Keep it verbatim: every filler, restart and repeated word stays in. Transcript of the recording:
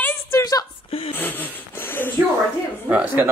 It's two shots. It was your idea, wasn't it? Right, let's get.